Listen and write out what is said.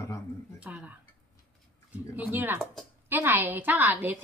알았는데. Hình như là cái này chắc là để.